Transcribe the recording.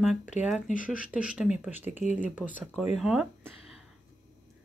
Мак приятный, шушта шушта мепӯштаги либосакоиҳо.